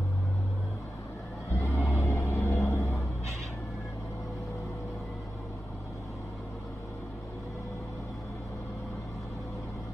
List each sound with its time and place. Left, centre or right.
1.8 s music: left